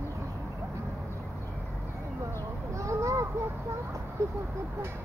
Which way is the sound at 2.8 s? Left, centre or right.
Right.